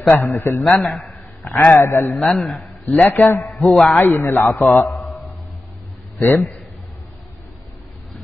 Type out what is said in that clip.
الفهم في المنع عاد المنع لك هو عين العطاء. فهمت؟